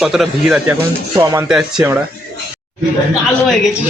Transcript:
কতটা ভিড় আছে, এখন ফর্ম আনতে যাচ্ছি আমরা। কালো হয়ে গেছি।